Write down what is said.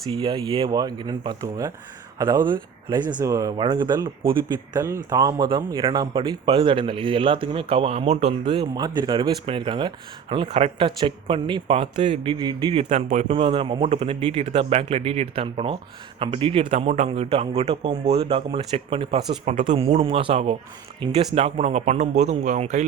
சியா, ஏவா என்னென்னு பார்த்துக்கோங்க. அதாவது லைசன்ஸ் வழங்குதல், புதுப்பித்தல், தாமதம், இரண்டாம் படி, பழுதடைந்தல், இது எல்லாத்துக்குமே அமௌண்ட் வந்து மாற்றிருக்காங்க, ரிவைஸ் பண்ணியிருக்காங்க. அதனால் கரெக்டாக செக் பண்ணி பார்த்து டிடி எடுத்து அனுப்புவோம். எப்பவுமே வந்து நம்ம அமௌண்ட்டு வந்து டிடி எடுத்தால் பேங்க்கில் டிடி எடுத்து அனுப்பணும். நம்ம டிடி எடுத்த அமௌண்ட் அங்கேகிட்ட போகும்போது டாக்குமெண்ட்டில் செக் பண்ணி ப்ராசஸ் பண்ணுறதுக்கு 3 மாதம் ஆகும். In case document அவங்க பண்ணும்போது அவங்க கையில்.